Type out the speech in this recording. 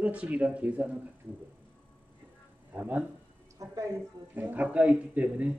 끌어치기랑 계산은 같은 거예요. 다만 가까이 있어서. 네, 가까이 있기 때문에.